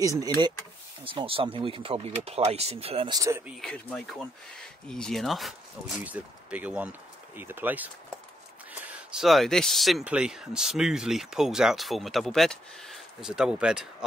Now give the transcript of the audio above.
Isn't in it. It's not something we can probably replace, in fairness to it, but you could make one easy enough, or use the bigger one either place. So this simply and smoothly pulls out to form a double bed. There's a double bed.